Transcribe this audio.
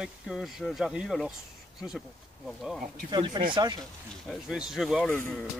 Que j'arrive, alors je sais pas, on va voir. Faire du palissage. Je vais voir le.